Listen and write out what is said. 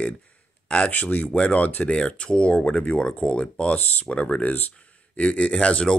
Actually went onto their tour, whatever you want to call it, bus, whatever it is. It has an